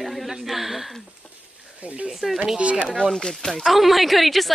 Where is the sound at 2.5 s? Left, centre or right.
Right.